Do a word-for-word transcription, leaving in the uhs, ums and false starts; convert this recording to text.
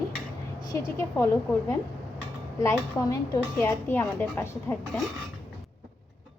সেটিকে ফলো করবেন, like, comment ও share দিয়ে আমাদের পাশে থাকবেন।